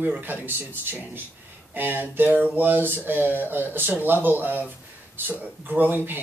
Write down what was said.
We were cutting suits changed, and there was a certain level of growing pain.